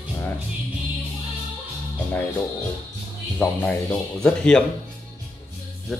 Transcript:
Đấy. Con này độ, dòng này độ rất hiếm, rất.